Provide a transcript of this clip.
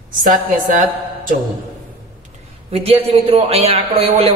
7 ને 7 14. વિદ્યાર્થી મિત્રો, અહીંયા આંકડો એવો લેવો.